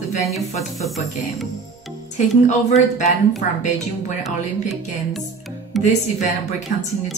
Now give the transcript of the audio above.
The venue for the football game. Taking over the baton from Beijing Winter Olympic Games, this event will continue.